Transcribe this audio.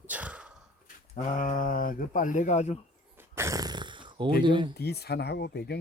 아, 그 빨래가 아주 어울리네. 배경 뒤산하고 배경.